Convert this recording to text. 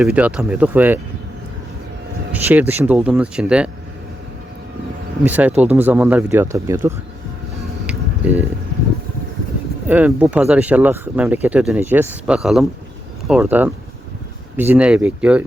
Video atamıyorduk ve şehir dışında olduğumuz için de müsait olduğumuz zamanlar video atabiliyorduk. Bu pazar inşallah memlekete döneceğiz. Bakalım oradan bizi neye bekliyor?